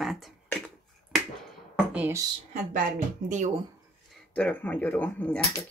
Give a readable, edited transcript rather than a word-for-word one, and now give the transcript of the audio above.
És hát bármi, dió, törökmagyoró, minden tök.